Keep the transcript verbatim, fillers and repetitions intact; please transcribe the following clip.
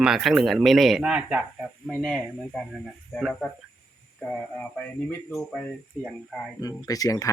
มาครั้งหนึ่งอันไม่แน่ น่าจะครับไม่แน่เหมือนกันนะแต่เราก็ ก็เอาไปนิมิตดูไปเสี่ยงทายดู อืมไปเสี่ยงทาย